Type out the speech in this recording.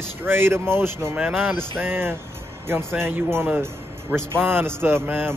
Straight emotional, man. I understand, you know what I'm saying? You want to respond to stuff, man.